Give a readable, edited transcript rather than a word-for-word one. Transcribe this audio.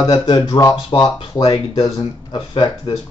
That the drop spot plague doesn't affect this.